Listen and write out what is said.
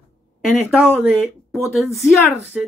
En estado de potenciarse.